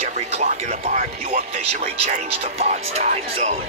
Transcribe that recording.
Every clock in the park, you officially change the park's time zone.